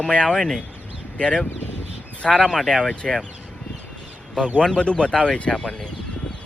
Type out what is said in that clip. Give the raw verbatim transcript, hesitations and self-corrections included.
સમય આવે ને ત્યારે સારા માટે આવે છે એમ. ભગવાન બધું બતાવે છે આપણને.